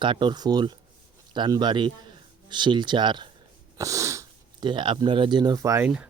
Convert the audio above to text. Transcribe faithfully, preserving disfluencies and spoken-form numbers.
কাটরফুল, তানবাড়ি, শিলচর। তে আপনারা যেন পাইন।